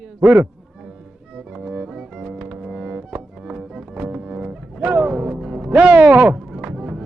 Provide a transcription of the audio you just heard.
Buyurun. Yo!